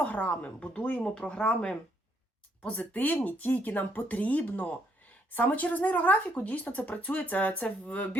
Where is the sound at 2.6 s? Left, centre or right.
Left.